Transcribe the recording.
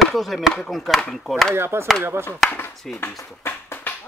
Esto se mete con carpincol. Ah, ya pasó, ya pasó. Sí, listo.